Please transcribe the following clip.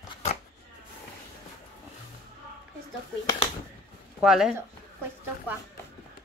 Questo qui. Quale? Questo qua.